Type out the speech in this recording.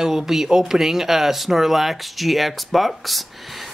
I will be opening a Snorlax GX box.